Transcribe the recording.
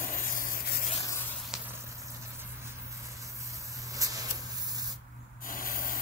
(no speech)